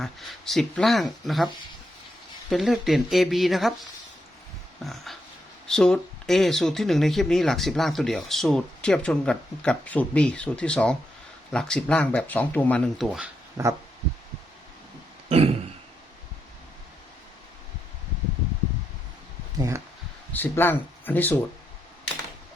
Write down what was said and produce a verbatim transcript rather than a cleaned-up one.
สิบล่างนะครับ เป็นเลขเด่น A B นะครับ สูตร A สูตรที่ หนึ่ง ในคลิปนี้หลัก สิบ ล่างตัวเดียว สูตรเทียบชนกับกับสูตร B สูตรที่ สอง หลัก สิบ ล่างแบบ สอง ตัวมา หนึ่ง ตัวนะครับ นี่ฮะ สิบล่างอันนี้สูตร